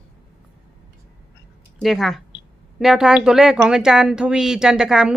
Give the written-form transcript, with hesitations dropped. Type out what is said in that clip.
เนี่ยค่ะ แนวทางตัวเลขของอาจารย์ทวีจันทคาม